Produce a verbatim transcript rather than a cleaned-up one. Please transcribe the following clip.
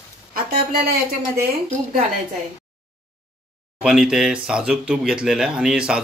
आता आपल्याला याच्यामध्ये तूप घालायचं आहे. आपण इथे साजूक तूप घेतलेलं आहे आणि साजूक.